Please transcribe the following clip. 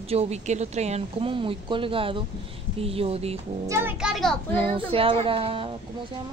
Yo vi que lo traían como muy colgado y yo digo, Ya me cargo, no se habrá, ¿cómo se llama?